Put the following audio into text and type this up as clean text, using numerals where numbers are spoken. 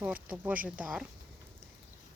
Сорту Божий дар.